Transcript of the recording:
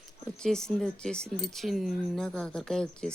వచ్చేసింది వచ్చేసింది, చిన్న కాకరకాయ వచ్చేసింది.